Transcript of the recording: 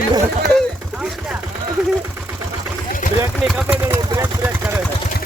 Break ની ખબર નથી, બ્રેક બ્રેક કરે છે.